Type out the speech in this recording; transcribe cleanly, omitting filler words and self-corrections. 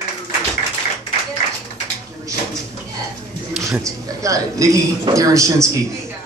I got it. Nikki Giershinsky.